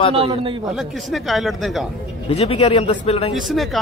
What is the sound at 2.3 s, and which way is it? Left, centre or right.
A man's voice, left.